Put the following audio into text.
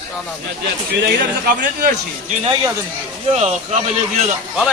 Köyde gider bizi kabul etmiyor ki. Diyor neye geldin diyor. Yok, kabul ediyorlar. Vallahi.